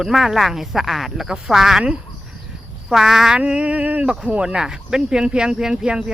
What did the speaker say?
มาล้างให้สะอาด แล้วก็ฝาน ฝานบักโหนน่ะ เป็นเพียงเพียงเพียงเพียงเพียง